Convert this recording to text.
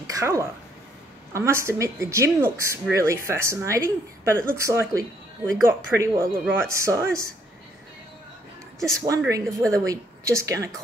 Colour. I must admit the gym looks really fascinating, but it looks like we got pretty well the right size. Just wondering if whether we're just going to